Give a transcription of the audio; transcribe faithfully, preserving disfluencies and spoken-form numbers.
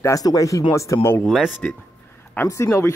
That's the way he wants to molest it. I'm sitting over